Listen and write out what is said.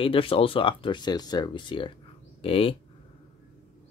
Okay, there's also after sales service here. Okay.